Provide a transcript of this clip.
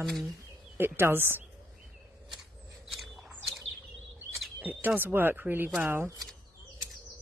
It does work really well.